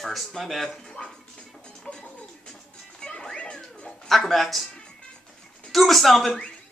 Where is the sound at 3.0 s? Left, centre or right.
Left.